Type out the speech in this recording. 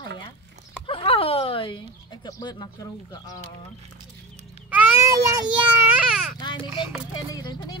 អើយ ឯក៏បឺតមកគ្រូក៏អ អាយ៉ាយ៉ា ណៃនេះវិញ នេះនេះ។